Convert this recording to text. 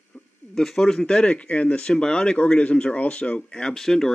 The photosynthetic and the symbiotic organisms are also absent or